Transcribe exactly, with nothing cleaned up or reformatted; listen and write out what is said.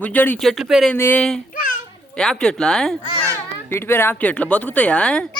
బుజ్జాడు, ఈ చెట్ల పేరేంది? యాప చెట్లా? వీటి పేరు యాప చెట్ల. బతుకుతాయా?